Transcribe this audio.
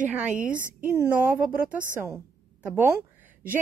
De raiz e nova brotação, tá bom?